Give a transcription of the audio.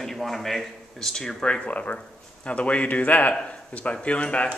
You want to make is to your brake lever. Now the way you do that is by peeling back